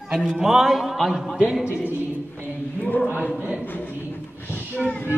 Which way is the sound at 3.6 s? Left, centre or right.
Left.